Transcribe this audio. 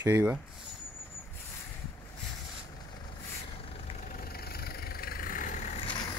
Şey var.